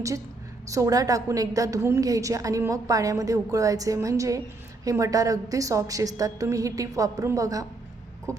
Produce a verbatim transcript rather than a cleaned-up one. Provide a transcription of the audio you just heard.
किंचित सोडा टाकून एकदा धुवून घ्यायचे आणि मग पाण्यामध्ये उकळवायचे, म्हणजे हे मटार अगदी सॉफ्ट शिजतात. तुम्ही ही टीप वापरून बघा, खूप.